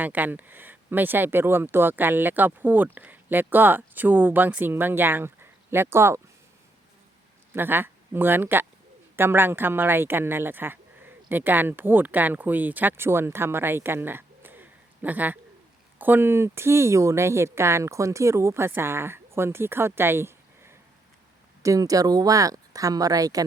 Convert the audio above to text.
กัน ไม่ใช่ไปรวมตัวกันแล้วก็พูด แล้วก็ชูบางสิ่งบางอย่าง แล้วก็ นะคะ เหมือนกับกำลังทำอะไรกันนั่นแหละค่ะ ในการพูดการคุยชักชวนทำอะไรกันนะคะ คนที่อยู่ในเหตุการณ์ คนที่รู้ภาษา คนที่เข้าใจ จึงจะรู้ว่าทำอะไรกัน